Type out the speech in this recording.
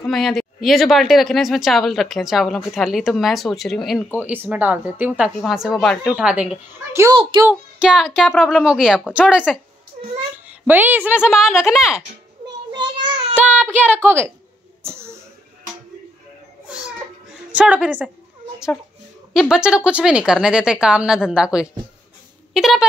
मैं यहाँ ये जो बाल्टी रखी ना, इसमें चावल रखे हैं, चावलों की थाली, तो मैं सोच रही हूँ इनको इसमें डाल देती हूँ ताकि वहाँ से वो बाल्टी उठा देंगे। क्यों क्यों क्या क्या प्रॉब्लम हो गई आपको? छोड़ो इसे भाई, इसमें सामान रखना है तो आप क्या रखोगे? छोड़ो फिर इसे, छोड़ो। ये बच्चे तो कुछ भी नहीं करने देते, काम ना धंधा कोई। इतना।